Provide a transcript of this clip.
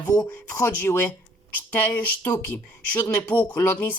Wchodziły 4 sztuki. Siódmy Pułk Lotnictwa.